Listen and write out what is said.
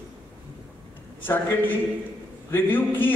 Secondly, review key